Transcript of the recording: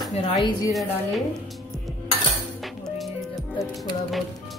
राई जीरा डालिए और ये जब तक थोड़ा बहुत।